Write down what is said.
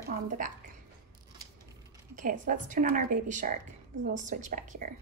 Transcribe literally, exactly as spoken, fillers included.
On the back. Okay, so let's turn on our Baby Shark. There's a little switch back here.